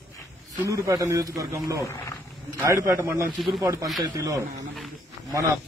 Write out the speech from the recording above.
సూళ్లూరుపేట నియోజకవర్గంలో నాయుడుపేట మండలం చిగురుపాడు పంచాయతీలో మన